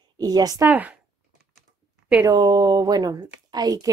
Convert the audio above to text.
Y ya está. Pero bueno, hay que